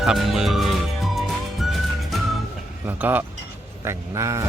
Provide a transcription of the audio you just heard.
ทำมือ แล้วก็ แต่งหน้า